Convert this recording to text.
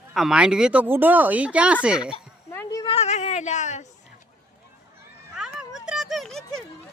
આ માંડવી તો ગુડો, ઈ ક્યાં છે? માંડવી વાળા વહેલા આવે. આમાં ઉતરાતું નથી.